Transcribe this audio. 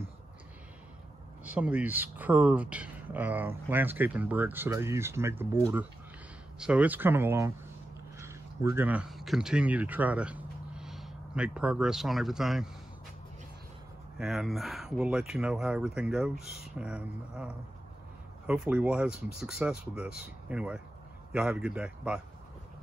Some of these curved landscaping bricks that I used to make the border. So it's coming along. We're gonna continue to try to make progress on everything, and we'll let you know how everything goes, and hopefully we'll have some success with this. Anyway, y'all have a good day. Bye.